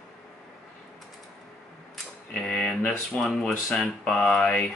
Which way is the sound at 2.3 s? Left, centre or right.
Centre.